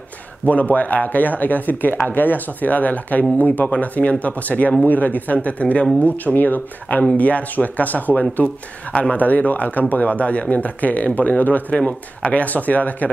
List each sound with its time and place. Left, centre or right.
0.5 s speech: left